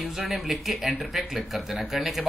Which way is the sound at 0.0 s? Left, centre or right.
Centre.